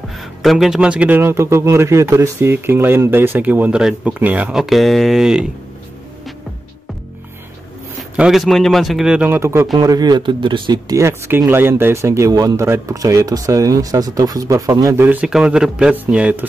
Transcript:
Oke, mungkin cuma sekian untuk aku review dari si King Lion Daisenki Wonder Ride Book nih ya. Oke. Oke, semuanya cuma sekian untuk aku review yaitu dari si DX King Lion Daisenki Wonder Ride Book, yaitu ini salah satu super formnya dari si Kamen Rider Blades nya, yaitu.